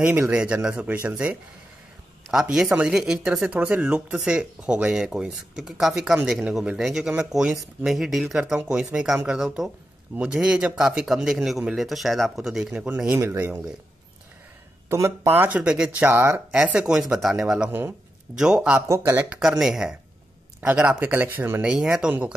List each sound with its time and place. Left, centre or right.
0.3 s speech: centre
2.5 s speech: centre
14.9 s speech: right
15.5 s speech: centre
16.1 s speech: right
16.6 s speech: centre
17.6 s speech: right
18.3 s speech: centre
18.8 s speech: right
19.6 s speech: centre; by 21.6 s right
21.6 s speech: centre